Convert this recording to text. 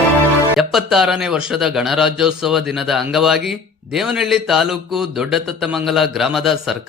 76ನೇ ವರ್ಷದ ಗಣರಾಜ್ಯೋತ್ಸವ ದಿನದ ಅಂಗವಾಗಿ ದೇವನಹಳ್ಳಿ ತಾಲೂಕು ದೊಡ್ಡತತ್ತಮಂಗಲ ಗ್ರಾಮದ ಸರ್ಕಾರಿ.